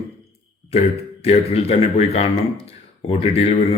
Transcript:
തിയേറ്ററിൽ തന്നെ പോയി കാണണം. OTTയിൽ വരുന്ന.